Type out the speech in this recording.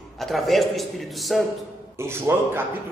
Através do Espírito Santo. Em João capítulo